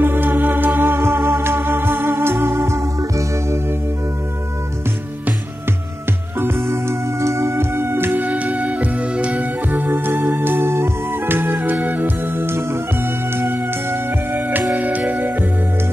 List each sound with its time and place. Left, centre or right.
0.0 s music: right
6.4 s music: right